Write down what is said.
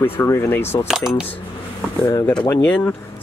With removing these sorts of things. We've got a 1 yen.